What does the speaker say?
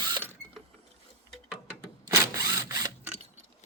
(no speech)